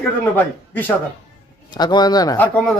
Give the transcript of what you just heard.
জন্য ভাই 20,000। আর কমানো যায় না? আর কমা।